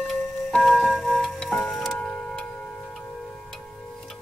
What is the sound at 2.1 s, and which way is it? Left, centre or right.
Tick-tock, centre.